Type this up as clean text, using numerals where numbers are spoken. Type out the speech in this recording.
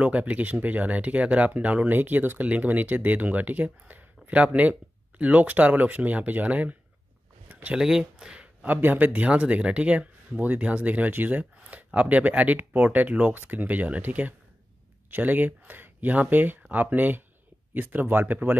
Lock application पे जाना है, ठीक है। अगर आपने डाउनलोड नहीं किया तो उसका लिंक मैं नीचे दे दूंगा, ठीक है। फिर आपने लॉक स्टार वाले ऑप्शन में यहाँ पे जाना है, चले गए। अब यहाँ पे ध्यान से देखना है, ठीक है, बहुत ही ध्यान से देखने वाली चीज़ है। आपने यहाँ पे edit portrait lock screen पे जाना है, ठीक है। चले गए। यहाँ पे आपने इस तरफ वॉलपेपर वाले